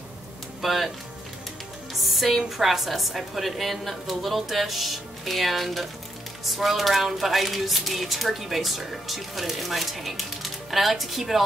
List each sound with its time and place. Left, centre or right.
0.6 s speech: centre
2.0 s speech: centre